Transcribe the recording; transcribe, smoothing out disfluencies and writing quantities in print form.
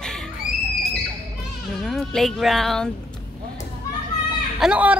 Playground. Anong oras?